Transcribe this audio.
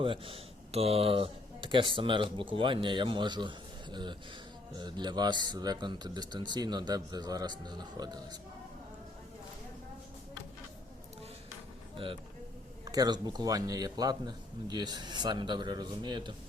То таке ж саме розблокування я можу для вас виконати дистанційно, де б ви зараз не знаходились. Таке розблокування є платне, надіюсь, самі добре розумієте.